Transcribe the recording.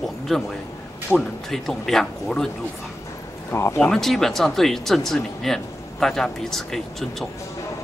我们认为不能推动两国论入法。我们基本上对于政治理念，大家彼此可以尊重。